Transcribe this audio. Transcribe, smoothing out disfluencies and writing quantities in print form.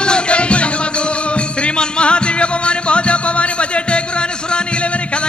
శ్రీమన్మహాదివ్య భవాని బాధ భవాని బజేటే గురాని సురాని ఇలవని కథ.